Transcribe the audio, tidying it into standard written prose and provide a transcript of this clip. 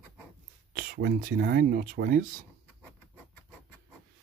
29, no 20s.